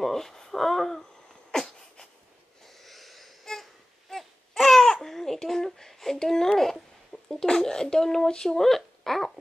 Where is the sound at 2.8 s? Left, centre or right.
Centre.